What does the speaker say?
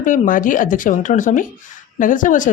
ಮಾಜಿ ಅಧ್ಯಕ್ಷ ವೆಂಕಟರಮಣ ಸ್ವಾಮಿ, ನಗರಸಭಾ.